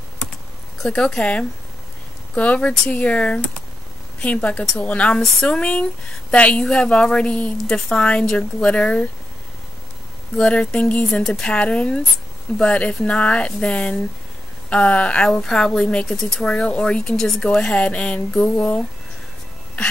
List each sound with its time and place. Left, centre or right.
0.8 s speech: centre
10.3 s speech: centre